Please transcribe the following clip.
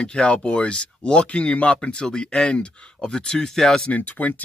Cowboys, locking him up until the end of the 2020.